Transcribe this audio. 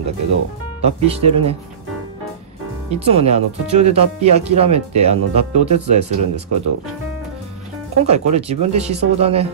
だけど、脱皮してるね。いつもね、途中で脱皮諦めて、脱皮お手伝いするんですけど、今回これ自分でしそうだね。